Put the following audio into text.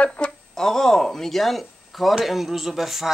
آقا می‌گن کار امروز رو به.